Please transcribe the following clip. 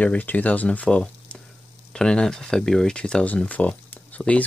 February 2004. 29th of February 2004. So these